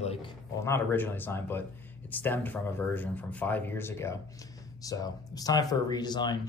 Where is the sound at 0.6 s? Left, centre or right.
Centre.